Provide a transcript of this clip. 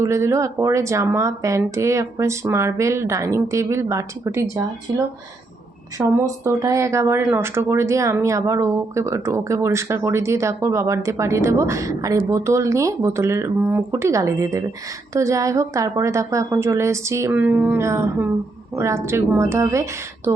তুলে দিল। এরপরে জামা প্যান্টে একবারে marble, dining table, বাটি ফাটি যা ছিল সমস্তটাই একেবারে নষ্ট করে দিয়ে আমি আবার ওকে ওকে পরিষ্কার করে দিয়ে দেখো বাবার দিয়ে পাঠিয়ে দেবো। আর এই বোতল নিয়ে বোতলের মুকুটি গালি দিয়ে দেবে। তো যাই হোক, তারপরে দেখো এখন চলে এসেছি, রাত্রে ঘুমাতে হবে। তো।